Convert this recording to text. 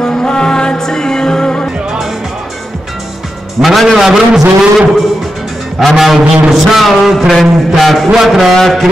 Medalla de bronze amb el dorsal 34.